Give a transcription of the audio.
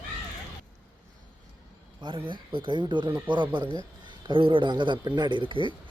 பாருங்கள், போய் கழுவிட்டு வரேன்னு போகிறா பாருங்கள். கழுவுற இடம் அங்கே தான் பின்னாடி இருக்குது.